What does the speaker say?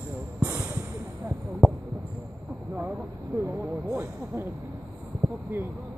No, I want two, I want boy. Fuck you.